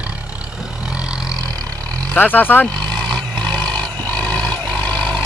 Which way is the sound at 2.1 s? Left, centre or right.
Left.